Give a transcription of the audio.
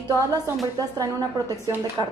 Todas las sombritas traen una protección de cartón.